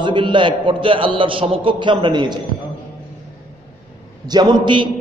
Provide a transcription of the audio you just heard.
নাউজুবিল্লাহ এক পর্যায়ে আল্লাহর সমকক্ষে আমরা নিয়ে যাই। যেমনটি